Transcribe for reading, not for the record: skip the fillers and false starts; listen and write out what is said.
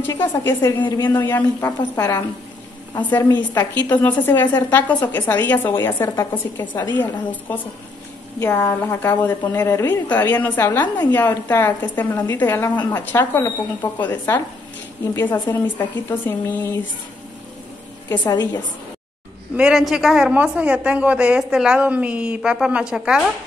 Chicas, aquí estoy hirviendo ya mis papas para hacer mis taquitos. No sé si voy a hacer tacos o quesadillas, o voy a hacer tacos y quesadillas, las dos cosas. Ya las acabo de poner a hervir y todavía no se ablandan. Ya ahorita que estén blanditas ya las machaco, le pongo un poco de sal y empiezo a hacer mis taquitos y mis quesadillas. Miren, chicas hermosas, ya tengo de este lado mi papa machacada.